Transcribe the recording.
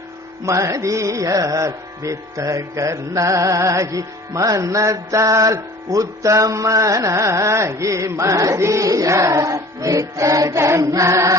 மதியால் வித்தகனாகி மனத்தால் உத்தமனாகி மதியால் வித்தகனாகி.